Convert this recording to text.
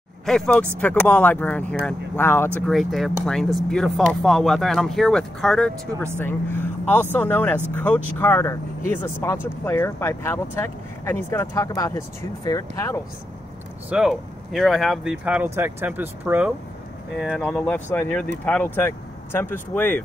Hey folks, Pickleball Librarian here, and wow, it's a great day of playing this beautiful fall weather, and I'm here with Carter Tubersingh, also known as Coach Carter. He's a sponsored player by Paddletek, and he's going to talk about his two favorite paddles. So, here I have the Paddletek Tempest Pro, and on the left side here, the Paddletek Tempest Wave.